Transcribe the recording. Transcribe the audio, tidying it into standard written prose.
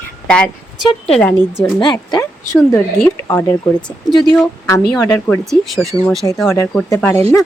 তার ছোট্ট রানীর জন্য একটা সুন্দর গিফট অর্ডার করেছে। যদিও আমি অর্ডার করেছি, শ্বশুরমশাই তো অর্ডার করতে পারেন না।